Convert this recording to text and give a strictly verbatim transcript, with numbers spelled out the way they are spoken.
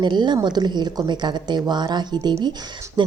ಎಲ್ಲ ಮೊದಲು ಹೇಳ್ಕೊಬೇಕಾಗತ್ತೆ. ವಾರಾಹಿ ದೇವಿ.